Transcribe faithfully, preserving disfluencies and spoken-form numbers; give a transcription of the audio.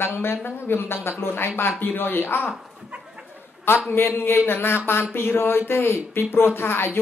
ដឹងមែនហ្នឹង វាមិនដឹងថាខ្លួនឯងបានពីររយឯអត់ អត់មានងាយណានាបានពីររយទេ ពីព្រោះថាអាយុ។